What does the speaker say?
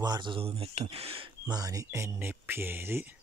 Guardo dove metto mani e né piedi.